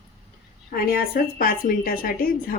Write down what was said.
आणि असंच 5 मिनटासाठी.